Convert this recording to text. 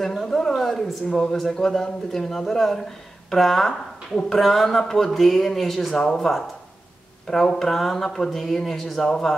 Determinado horário, isso envolve você acordar num determinado horário, para o prana poder energizar o vata. Para o prana poder energizar o vata.